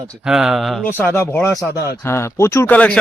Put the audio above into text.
আছে। হ্যাঁ হ্যাঁ হ্যাঁ। পুরো সাদা, ভরা সাদা আছে। হ্যাঁ, প্রচুর কালেকশন।